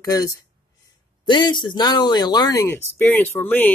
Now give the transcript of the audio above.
Because this is not only a learning experience for me,